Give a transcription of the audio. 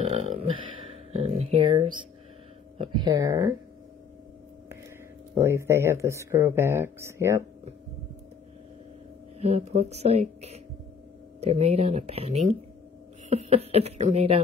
And here's a pair. I believe they have the screwbacks. Yep. It looks like they're made on a penny. They're made on